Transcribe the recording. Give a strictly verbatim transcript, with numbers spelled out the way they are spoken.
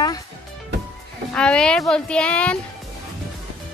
A ver, volteen.